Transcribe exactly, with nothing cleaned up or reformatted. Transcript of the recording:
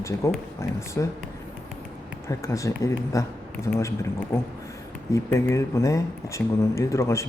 제곱 마이너스 팔까지 일이 된다 생각하시면 되는 거고, 이 빼기 일분의 이 친구는 일 들어가시면.